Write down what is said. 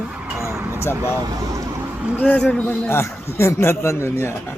மச்சான் பாவம். என்னத்தான் சொன்னியா?